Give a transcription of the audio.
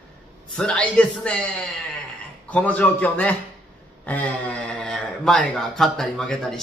辛いですね。この状況ね。前が勝ったり負けたり。